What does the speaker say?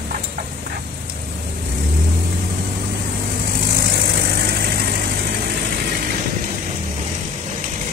(no speech)